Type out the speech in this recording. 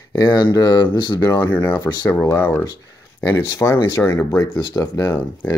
And this has been on here now for several hours, and it's finally starting to break this stuff down.